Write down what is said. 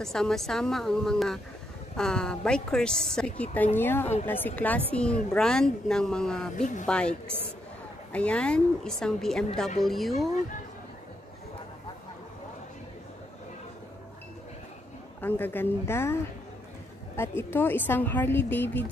Sama-sama ang mga bikers. Makikita niyo ang klase-klaseng brand ng mga big bikes. Ayan, isang BMW. Ang gaganda. At ito, isang Harley Davidson.